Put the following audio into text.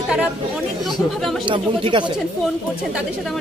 তারা অনেক রকম ভাবে আমার সাথে যোগাযোগ করছেন, ফোন করছেন, তাদের সাথে আমার।